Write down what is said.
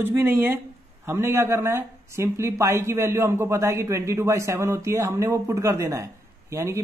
कुछ भी नहीं है, हमने क्या करना है, सिंपली पाई की वैल्यू हमको पता है कि 22/7 होती है, हमने वो पुट कर देना है, यानी कि।